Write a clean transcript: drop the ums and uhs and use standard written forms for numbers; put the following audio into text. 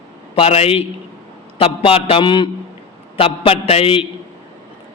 பறை, தப்பாட்டம், தப்பட்டை.